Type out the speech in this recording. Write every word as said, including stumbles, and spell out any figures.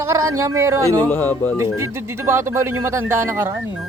Nakaraan nga meron ano. Ayun yung mahaba na yun. Dito, dito, dito baka tumalon yung matanda nakaraan eh. Oh.